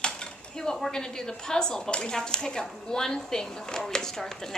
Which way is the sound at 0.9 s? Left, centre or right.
Centre.